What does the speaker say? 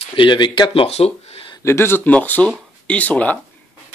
Et il y avait 4 morceaux. Les deux autres morceaux, ils sont là.